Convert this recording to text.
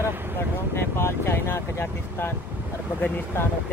तरफ बढ़ रहा हूँ, नेपाल, चाइना, कजाकिस्तान और अफगानिस्तान होते।